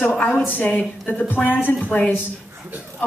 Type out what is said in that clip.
So I would say that the plans in place.